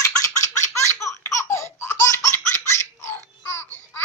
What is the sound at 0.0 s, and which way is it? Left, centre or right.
Laughter, left.